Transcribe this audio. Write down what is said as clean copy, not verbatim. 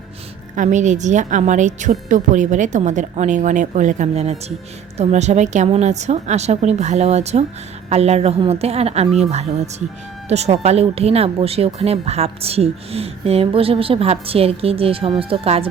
আমি রেজিয়া, আমার এই ছোট্ট পরিবারে তোমাদের অনেক অনেক welcome জানাচ্ছি। তোমরা সবাই কেমন আছো? আশা করি ভালো আছো আল্লাহর রহমতে, আর আমিও ভালো আছি। তো সকালে উঠেই না বসে ওখানে ভাবছি, বসে বসে ভাবছি আর কি, যে সমস্ত কাজ।